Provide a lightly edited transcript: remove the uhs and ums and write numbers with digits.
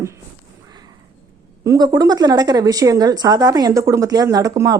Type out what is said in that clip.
உங்கள் குடும்பத்தில் நடக்கிற விஷயங்கள் சாதாரண எந்த குடும்பத்திலையாவது நடக்குமா?